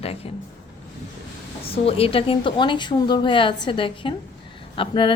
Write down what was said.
দেখেন, সো এটা কিন্তু অনেক সুন্দর হয়ে আছে। দেখেন আপনারা।